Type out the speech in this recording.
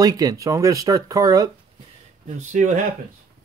Lincoln. So I'm going to start the car up and see what happens.